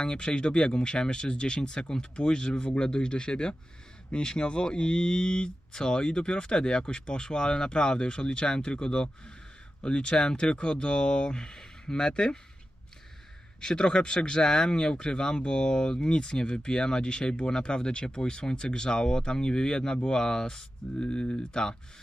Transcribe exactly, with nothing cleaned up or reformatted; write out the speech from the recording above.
Przejść do biegu. Musiałem jeszcze z dziesięć sekund pójść, żeby w ogóle dojść do siebie mięśniowo i co? I dopiero wtedy jakoś poszło, ale naprawdę już odliczałem tylko do odliczałem tylko do mety. Się trochę przegrzałem, nie ukrywam, bo nic nie wypiłem, a dzisiaj było naprawdę ciepło i słońce grzało. Tam niby jedna była yy, ta.